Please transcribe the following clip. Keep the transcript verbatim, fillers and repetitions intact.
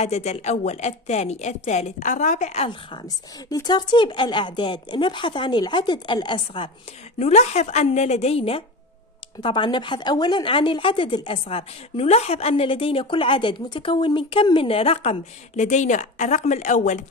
العدد الأول، الثاني، الثالث، الرابع، الخامس. لترتيب الأعداد نبحث عن العدد الأصغر. نلاحظ أن لدينا، طبعا نبحث أولا عن العدد الأصغر. نلاحظ أن لدينا كل عدد متكون من كم من رقم. لدينا الرقم الأول.